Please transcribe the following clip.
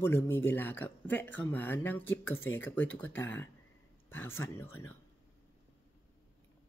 ผู้ใดมีเวลาก็แวะเข้ามานั่งจิบกาแฟกับเอื้อยตุ๊กตาพาฝันเนาะค่ะเนาะ